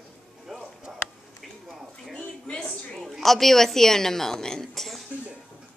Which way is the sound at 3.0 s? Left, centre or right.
Centre.